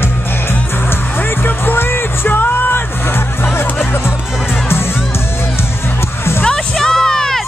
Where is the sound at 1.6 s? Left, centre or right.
Left.